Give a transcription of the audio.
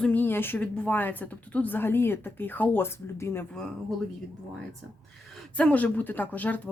Розуміння, що відбувається. Тобто тут взагалі такий хаос в людини в голові відбувається. Це може бути також жертва.